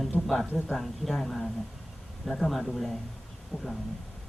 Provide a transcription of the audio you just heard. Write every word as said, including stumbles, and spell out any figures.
ทุกบาททุกสตางค์ที่ได้มาเนี่ย แล้วก็มาดูแลพวกเราเนี่ย